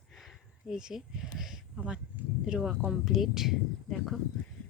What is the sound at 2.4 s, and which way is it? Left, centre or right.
Speech, centre.